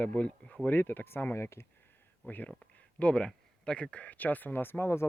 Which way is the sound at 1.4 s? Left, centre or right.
Left.